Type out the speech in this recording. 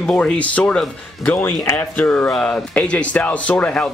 Voorhees sort of going after AJ Styles, sort of how